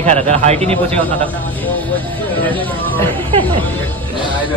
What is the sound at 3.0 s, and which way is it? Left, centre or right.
Speech, centre.